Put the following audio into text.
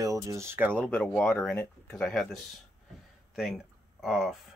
Bilge has got a little bit of water in it because I had this thing off.